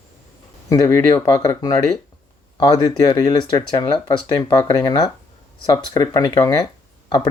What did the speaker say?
இந்த வீடியோ பார்க்குறதுக்கு முன்னாடி ஆதித்யா ரியல் எஸ்டேட் சேனலை ஃபஸ்ட் டைம் பார்க்குறீங்கன்னா சப்ஸ்கிரைப் பண்ணிக்கோங்க.